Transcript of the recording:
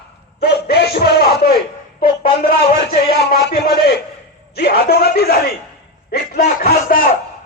जो देशभर वाहतोय, तो 15 वर्ष या मातीमध्ये जी अधोगती झाली, इथला खासदार.